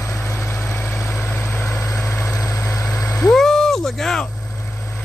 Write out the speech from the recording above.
Woo, look out!